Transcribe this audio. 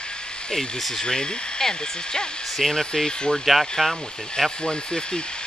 Hey, this is Randy. And this is Jen. SantaFeFord.com with an F-150.